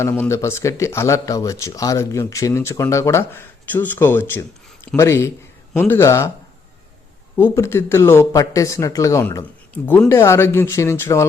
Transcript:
ముందే పసిగట్టి అలర్ట్ అవ్వచ్చు, ఆరోగ్యం క్షీణించకుండా కూడా చూసుకోవచ్చు. మరి ముందుగా ఊపిరితిత్తుల్లో పట్టేసినట్లుగా ఉండడం, గుండె ఆరోగ్యం క్షీణించడం వల్ల.